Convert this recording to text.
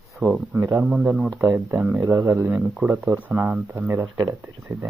So mirror ಮುಂದೆ ನೋಡ್ತಾ ಇದ್ದೆ, ಮಿರರಲ್ಲಿ ನಿಮ್ಗೆ ಕೂಡ ತೋರಿಸೋಣ ಅಂತ ಮಿರರ್ ಕಡೆ ತಿರ್ಸಿದ್ದೆ.